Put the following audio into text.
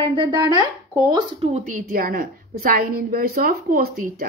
പറയുന്നത് എന്താണ്? Cos to തീറ്റയാണ്. Sine inverse of cos theta.